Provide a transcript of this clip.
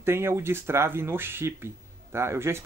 Tenha o destrave no chip, tá? Eu já